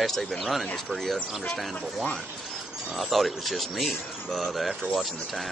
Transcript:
They've been running, it's pretty understandable why. I thought it was just me, but after watching the time.